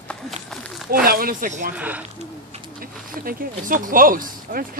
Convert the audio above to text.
Oh, that one looks like wanted it. I can't. It's so close.